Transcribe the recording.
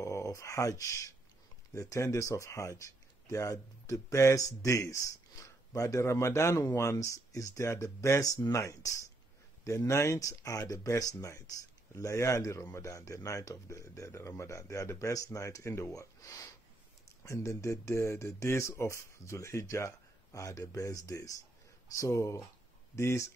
Of Hajj, the 10 days of Hajj, they are the best days. But the Ramadan ones they are the best nights. The nights are the best nights. Layali Ramadan, the night of the Ramadan, they are the best night in the world. And then the days of Zulhijjah are the best days. So these